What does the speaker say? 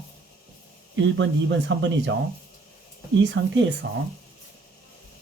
1번, 2번, 3번이죠. 이 상태에서.